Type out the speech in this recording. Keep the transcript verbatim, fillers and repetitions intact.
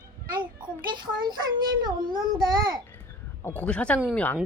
아니, 거기 선생님이 없는데. 어, 거기 사장님이 안.